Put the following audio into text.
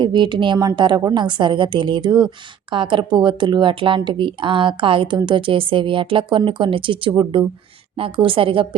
వీటిని ఏమంటారో కూడా నాకు సరిగా తెలియదు. కాకర పువ్వొత్తులు అట్లాంటివి, కాగితంతో చేసేవి అట్లా కొన్ని కొన్ని చిచ్చుబుడ్డు నాకు సరిగా.